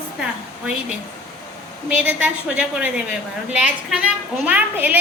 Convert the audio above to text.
ওই দেখ, মেরে তার সোজা করে দেবে এবার। ল্যাজখানা ওমা ফেলে।